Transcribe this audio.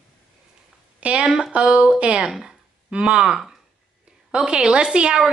M-O-M, mom. Okay, let's see how we're